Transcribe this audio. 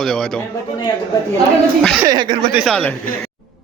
હોય તો અગરબત્તી ચાલે.